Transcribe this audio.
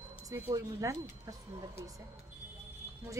इसमें कोई मिला नहीं, इतना सुंदर पीस है। मुझे।